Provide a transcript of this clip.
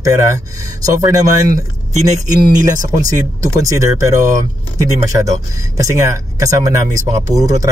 Pera. So far naman, tinake in nila to consider pero hindi masyado. Kasi nga, kasama namin is mga puro